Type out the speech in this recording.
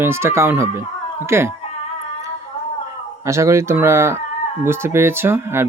রেঞ্জটা কাউন্ট হবে। ওকে, আশা করি তোমরা বুঝতে পেরেছো। আর।